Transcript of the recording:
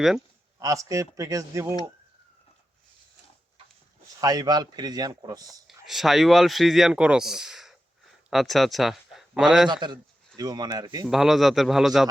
দিবেন? আজকে প্যাকেজ দিব সাইবাল Friesian cross. Sahiwal Friesian cross. আচ্ছা আচ্ছা, মানে জাতের দিব, মানে আর কি ভালো জাতের, ভালো জাত।